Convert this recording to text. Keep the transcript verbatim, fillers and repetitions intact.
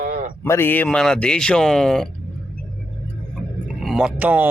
మరి మన దేశం మొత్తం.